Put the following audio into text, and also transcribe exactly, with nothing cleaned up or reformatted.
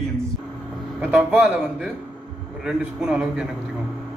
இப்போ தவாவில் வந்து ஒரு ரெண்டு ஸ்பூன் அளவுக்கு எண்ணெய் ஊற்றிக்கோங்க.